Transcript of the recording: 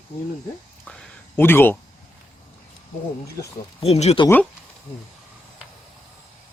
보이는데? 어디가? 뭐가 움직였어. 뭐가 움직였다고요? 응.